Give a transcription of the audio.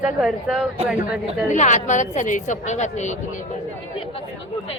घरचं गणपतीचं. तिला हात मारत चालली, चप्पल घातलेली तिने.